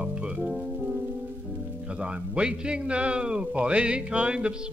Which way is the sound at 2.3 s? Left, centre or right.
Centre.